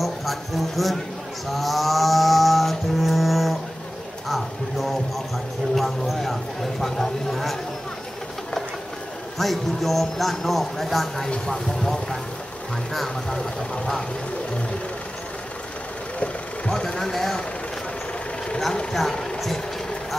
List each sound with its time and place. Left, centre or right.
0.0 s speech: centre
1.5 s music: centre
4.3 s a sound: centre
9.4 s speech: centre
11.2 s speech: left
11.5 s speech: centre
16.7 s speech: centre
18.9 s vehicle: centre